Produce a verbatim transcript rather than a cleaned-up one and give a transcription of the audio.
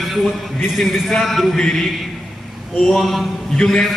вісімдесят другий рік, О О Н, ЮНЕСКО.